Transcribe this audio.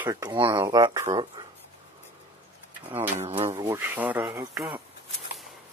Take the one out of that truck. I don't even remember which side I hooked up.